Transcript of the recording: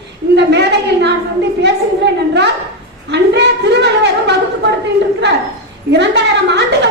இந்த மேடையில் நான் வந்து பேசுகின்றேன் என்றால் அன்றே திருவள்ளுவரும் வகுத்து கொடுத்திருக்கிறார். 2000 ஆண்டுகள்.